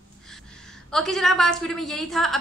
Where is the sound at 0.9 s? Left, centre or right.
Centre.